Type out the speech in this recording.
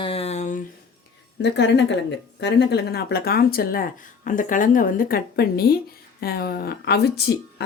இந்த கருணக்கிழங்கு நான் அப்போ காமிச்சேன்ல, அந்த கிழங்கை வந்து கட் பண்ணி அவிச்சு.